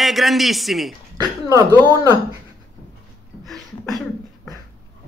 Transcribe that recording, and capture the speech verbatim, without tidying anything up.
Grandissimi. Madonna.